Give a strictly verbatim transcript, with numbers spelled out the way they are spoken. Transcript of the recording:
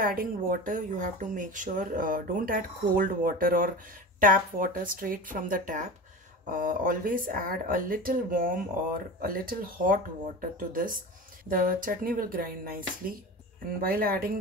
Adding water, you have to make sure, uh, don't add cold water or tap water straight from the tap. Uh, always add a little warm or a little hot water to this. The chutney will grind nicely. And while adding